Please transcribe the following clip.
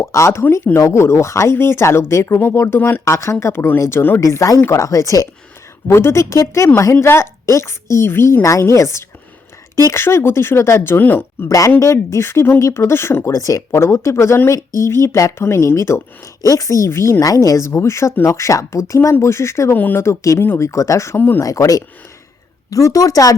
আধুনিক নগর ও হাইওয়ে চালকদের ক্রমবর্ধমান আকাঙ্ক্ষা পূরণের জন্য ডিজাইন করা হয়েছে। বৈদ্যুতিক ক্ষেত্রে মাহিন্দ্রা XEV 9S টেকসই গতিশীলতার জন্য ব্র্যান্ডের দৃষ্টিভঙ্গি প্রদর্শন করেছে। পরবর্তী প্রজন্মের ইভি প্ল্যাটফর্মে নির্মিত XEV 9S ভবিষ্যৎ নকশা, বুদ্ধিমান বৈশিষ্ট্য এবং উন্নত কেবিন অভিজ্ঞতার সমন্বয় করে। দ্রুত চার্জ।